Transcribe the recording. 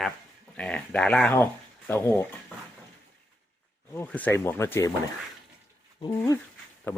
ครับ ดาราเฮาเต้าหู้ โอ้คือใส่หมวกเนาะเจมาเนี่ย โอ้ยธรรม